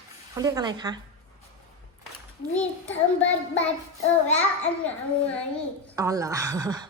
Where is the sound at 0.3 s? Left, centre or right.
Centre.